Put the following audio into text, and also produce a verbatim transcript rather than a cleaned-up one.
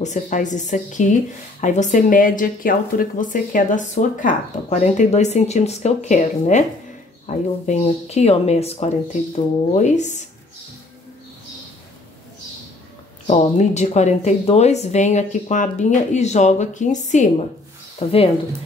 Você faz isso aqui, aí você mede aqui a altura que você quer da sua capa, quarenta e dois centímetros que eu quero, né? Aí eu venho aqui, ó, meço quarenta e dois. Ó, medi quarenta e dois, venho aqui com a abinha e jogo aqui em cima, tá vendo?